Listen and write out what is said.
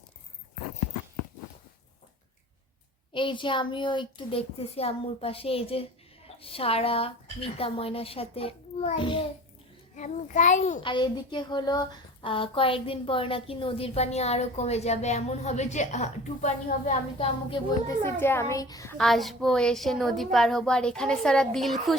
এই যে আমিও একটু দেখতেছি আম্মুর পাশে, এই যে সারা মিতা ময়নার সাথে। আর এদিকে হলো কয়েকদিন পর নাকি নদীর পানি আরো কমে যাবে, এমন হবে যে হাঁটু পানি হবে। আমি তো আম্মুকে বলতেছি যে আমি আসবো, এসে নদী পার হবো। আর এখানে সারা দিলখুশ।